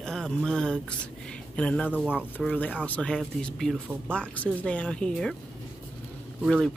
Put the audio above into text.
mugs in another walkthrough. They also have these beautiful boxes down here. Really